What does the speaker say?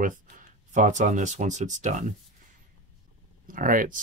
With thoughts on this once it's done. All right,